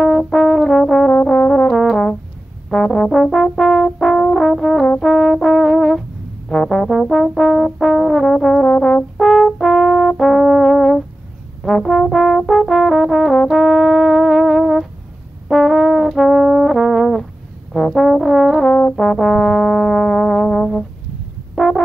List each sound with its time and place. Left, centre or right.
0.0 s brass instrument: centre
8.6 s brass instrument: centre
9.1 s brass instrument: centre